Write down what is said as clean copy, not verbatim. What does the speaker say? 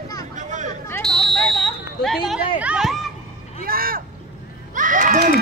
Tự tin đây. Vâng.